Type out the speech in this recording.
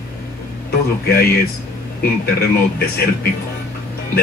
Todo lo que hay es un terreno desértico.